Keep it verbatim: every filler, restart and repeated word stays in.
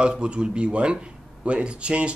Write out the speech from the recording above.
Output will be one. When it changes.